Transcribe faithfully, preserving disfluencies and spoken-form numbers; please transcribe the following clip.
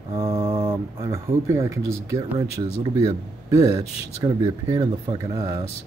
Um, I'm hoping I can just get wrenches. It'll be a bitch. It's gonna be a pain in the fucking ass.